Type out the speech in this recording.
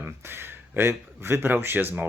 Wybrał się z